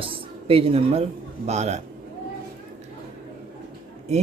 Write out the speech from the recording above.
Page number 12।